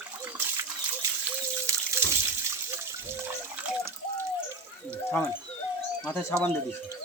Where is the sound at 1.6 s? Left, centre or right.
Right.